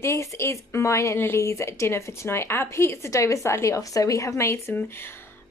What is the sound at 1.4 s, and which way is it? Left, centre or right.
Speech, left.